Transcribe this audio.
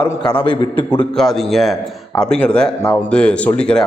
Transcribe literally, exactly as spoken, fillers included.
கனவை விட்டு கொடுக்காதீங்க அப்படிங்கிறத நான் வந்து சொல்லிக்கிறேன்.